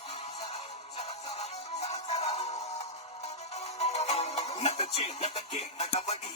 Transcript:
నడచే నడకే నడవడి.